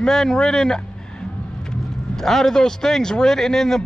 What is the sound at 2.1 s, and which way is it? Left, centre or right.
Speech, centre.